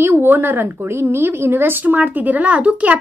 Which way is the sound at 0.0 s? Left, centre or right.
Right.